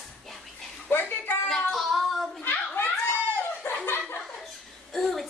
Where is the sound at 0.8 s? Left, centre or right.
Left.